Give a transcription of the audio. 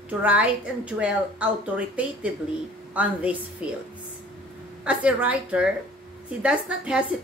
To write and dwell authoritatively on these fields. As a writer, she does not hesitate.